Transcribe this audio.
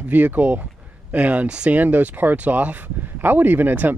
vehicle and sand those parts off. I would even attempt